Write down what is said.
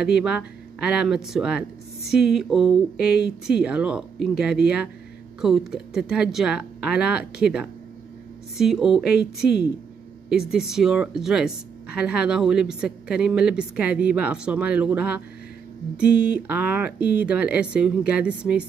Calaamad su-aal. COAT aa loo ingaadiyaa coatka. تتهجى على كذا. COAT. Is this your dress? هل هذا هو لبسك؟ Kani ma labiskaadiiba af Soomaali lagu dhahaa. DRESS ay u hingaadismaysa.